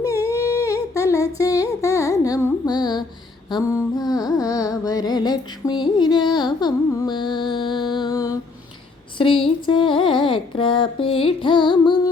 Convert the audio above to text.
తలచేదనమ్మ అమ్మా వరలక్ష్మీ రావమ్మ. శ్రీచక్రపీఠము.